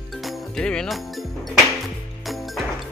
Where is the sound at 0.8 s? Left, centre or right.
Centre.